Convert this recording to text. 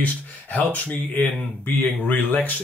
Helps me in being relaxed.